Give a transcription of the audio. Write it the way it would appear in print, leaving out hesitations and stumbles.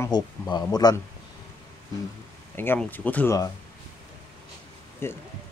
Hộp mở một lần thì anh em chỉ có thừa.